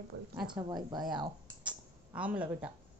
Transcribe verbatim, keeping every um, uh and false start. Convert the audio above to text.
अच्छा, bye bye, आओ आओ मेरा बेटा।